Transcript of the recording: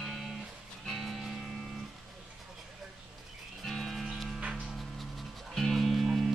(no speech)